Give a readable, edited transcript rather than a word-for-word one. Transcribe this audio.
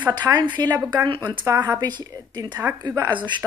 Fatalen Fehler begangen und zwar habe ich den Tag über, also